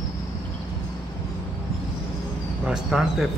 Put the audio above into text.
Bastante.